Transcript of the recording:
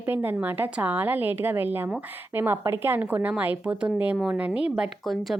అయిపోయిందనమాట. చాలా లేట్గా వెళ్ళాము మేము. అప్పటికే అనుకున్నాము అయిపోతుందేమోనని, బట్ కొంచెం.